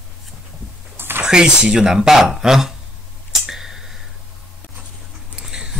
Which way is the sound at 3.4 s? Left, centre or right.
Centre.